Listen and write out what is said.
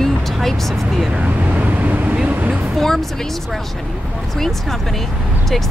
New types of theater, new forms of expression. Queen's Company takes